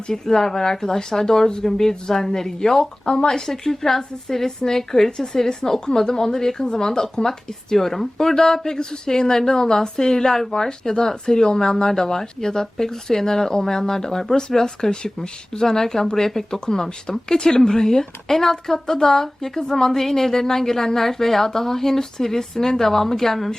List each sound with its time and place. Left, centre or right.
0.3 s speech: centre